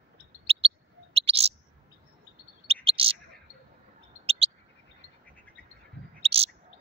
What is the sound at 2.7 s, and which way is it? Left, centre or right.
Bird, right.